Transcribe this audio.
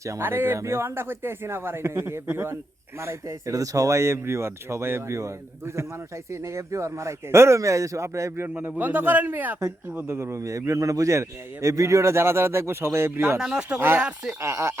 আমাদের গ্রামে। এভরিওয়ানটা কইতে আইছি না পারাই নাই, এভরিওয়ান মারাইতে আইছি। এটা তো সবাই এভরিওয়ান, সবাই এভরিওয়ান। দুজন মানুষ আইছি না, এভরিওয়ান মারাইতে আইছি। ধরো মিয়া, আপনি এভরিওয়ান মানে বুঝেন না। বন্ধ করেন মিয়া। কি বন্ধ করবো মিয়া? এভরিওয়ান মানে বুঝেন? এই ভিডিওটা যারা যারা দেখবো সবাই এভরিওয়ান। ঠান্ডা নষ্ট করে হারছে।